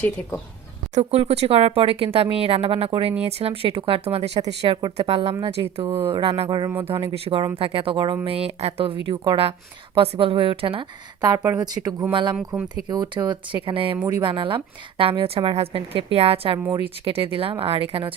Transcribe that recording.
থেকো। তো কুলকুচি করার পরে কিন্তু আমি রান্নাবান্না করে নিয়েছিলাম, সেটুকু আর তোমাদের সাথে শেয়ার করতে পারলাম না, যেহেতু রান্নাঘরের মধ্যে অনেক বেশি গরম থাকে, এত গরমে এত ভিডিও করা পসিবল হয়ে ওঠে না। তারপর হচ্ছে একটু ঘুমালাম, ঘুম থেকে উঠে হচ্ছে এখানে মুড়ি বানালাম। তা আমি হচ্ছে আমার হাজব্যান্ডকে পেঁয়াজ আর মরিচ কেটে দিলাম, আর এখানে হচ্ছে।